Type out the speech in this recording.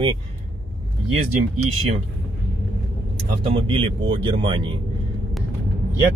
Мы ездим, ищем автомобили по Германии. Я,